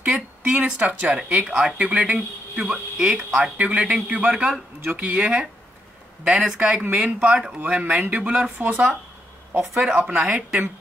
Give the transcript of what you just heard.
के तीन स्ट्रक्चर, एक आर्टिकुलेटिंग ट्यूबरकल जो कि ये है, then इसका एक मेन पार्ट वो है मैंडिबुलर फोसा, और फिर अपना है